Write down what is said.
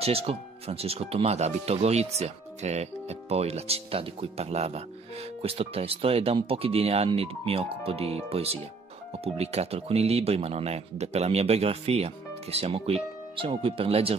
Francesco Tomada, abito a Gorizia, che è poi la città di cui parlava questo testo, e da un pochi di anni mi occupo di poesia. Ho pubblicato alcuni libri, ma non è per la mia biografia che siamo qui per leggere.